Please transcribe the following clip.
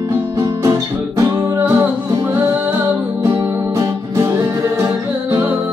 अधूरा हूँ मैं अब तेरे बिना।